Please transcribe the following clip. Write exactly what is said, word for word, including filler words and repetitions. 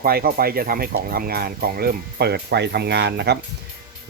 ไฟเข้าไปจะทำให้กล่องทำงานกล่องเริ่มเปิดไฟทำงานนะครับ